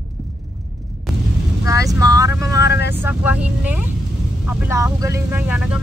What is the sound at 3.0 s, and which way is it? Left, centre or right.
Speech, centre.